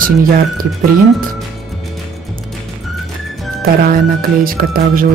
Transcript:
Очень яркий принт. Вторая наклеечка также.